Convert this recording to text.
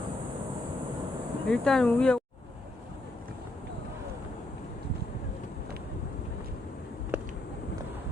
일단 위에.